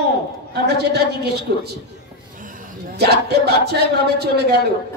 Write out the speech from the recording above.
আমরা সেটা জিজ্ঞেস করছি। চারটে বাচ্চা এভাবে চলে গেল।